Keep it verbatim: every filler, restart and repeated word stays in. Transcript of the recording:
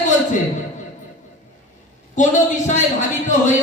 বলছে, কোন বিষয়ে ভাবিত হয়ে।